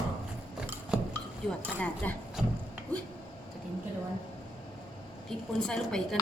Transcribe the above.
สุดยอดขนาดจ้ะ อุ้ยกระเด็นกระดอน พริกป่นใส่ลงไปอีกกัน